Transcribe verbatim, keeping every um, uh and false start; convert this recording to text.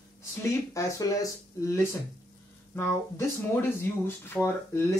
Sleep as well as listen. Now this mode is used for listening.